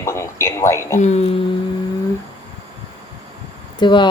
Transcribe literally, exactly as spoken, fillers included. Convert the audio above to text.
เบิ่งเขียนไว้นะ อืม ถือว่า